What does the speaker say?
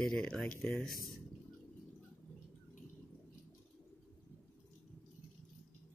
Did it like this.